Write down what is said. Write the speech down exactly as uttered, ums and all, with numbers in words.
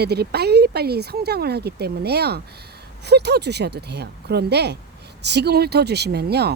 애들이 빨리빨리 성장을 하기 때문에요. 훑어주셔도 돼요. 그런데 지금 훑어주시면요.